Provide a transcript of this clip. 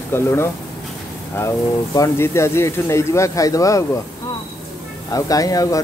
କଲୁଣୁ। ଆଉ କ'ଣ ଜିତି, ଆଜି ଏଠୁ ନେଇଯିବା, ଖାଇଦେବା ଆଉ କ'ଣ? ଆଉ କାହିଁ ଆଉ ଘରେ।